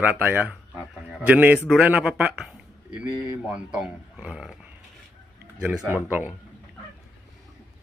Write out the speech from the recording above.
Rata ya. Matangnya rata. Jenis durian apa, Pak? Ini montong. Jenis montong.